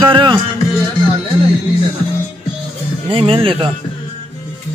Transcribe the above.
कर नहीं, मैं लेता।